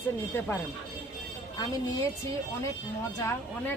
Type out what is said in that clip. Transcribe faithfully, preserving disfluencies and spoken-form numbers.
নিতে পারেন। আমি নিয়েছি, অনেক মজা, অনেক।